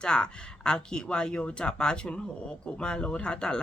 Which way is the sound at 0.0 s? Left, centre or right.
Centre.